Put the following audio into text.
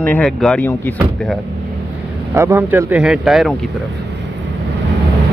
है गाड़ियों की सूरत हाल। अब हम चलते हैं टायरों की तरफ।